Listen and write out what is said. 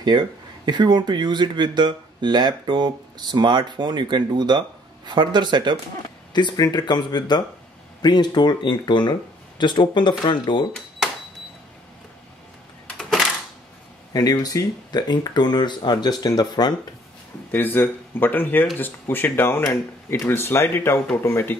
Here, if you want to use it with the laptop, smartphone, you can do the further setup. This printer comes with the pre-installed ink toner. Just open the front door and you will see the ink toners are just in the front. There is a button here, just push it down and it will slide it out automatically.